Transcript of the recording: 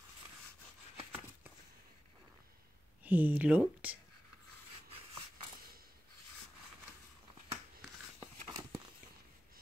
He looked.